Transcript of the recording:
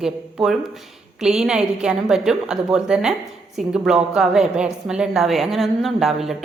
എപ്പോഴും ക്ലീൻ ആയിരിക്കാനും പറ്റും. അതുപോലെ തന്നെ സിങ്ക് ബ്ലോക്ക് ആവേ ബാഡ് സ്മെല്ല് ഉണ്ടാവേ അങ്ങനെ ഒന്നും ഉണ്ടാവില്ല കേട്ടോ.